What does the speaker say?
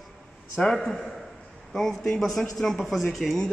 Certo? Então tem bastante trampo pra fazer aqui ainda.